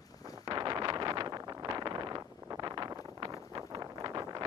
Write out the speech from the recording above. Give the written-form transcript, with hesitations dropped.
(no speech)